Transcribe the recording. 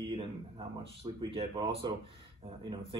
And how much sleep we get, but also, you know,